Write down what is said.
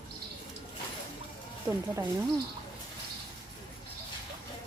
ต้นเท่าใดเนาะ